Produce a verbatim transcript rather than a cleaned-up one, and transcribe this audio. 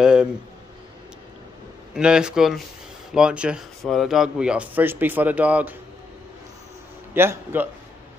Um, Nerf gun launcher for the dog. We got a frisbee for the dog. Yeah, we got.